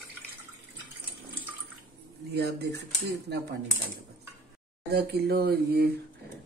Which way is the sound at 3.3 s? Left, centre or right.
Right.